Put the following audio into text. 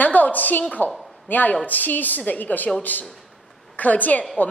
能够亲口，你要有七世的一个修持，可见我们。